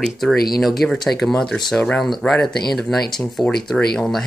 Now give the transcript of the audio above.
You know, give or take a month or so, around right at the end of 1943 on the